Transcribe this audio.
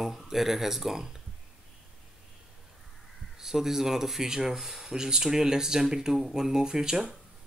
The error has gone. So this is one of the feature of Visual Studio. Let's jump into one more feature.